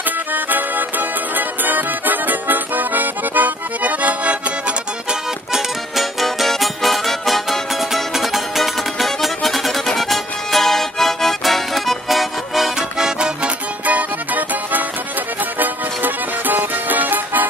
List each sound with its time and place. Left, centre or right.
0.3 s music: right
5.5 s music: centre
12.7 s music: centre
13.8 s music: right